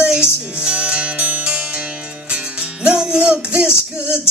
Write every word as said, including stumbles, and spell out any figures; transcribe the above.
Places. None look this good.